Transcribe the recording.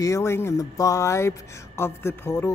Feeling and the vibe of the portal.